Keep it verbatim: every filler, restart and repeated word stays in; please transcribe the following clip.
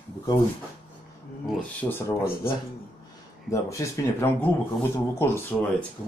Боковым. Вот, все сорвали, да? Да, по всей спине, прям грубо, как будто вы кожу срываете. Как